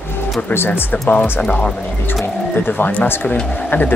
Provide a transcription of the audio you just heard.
Represents the balance and the harmony between the divine masculine and the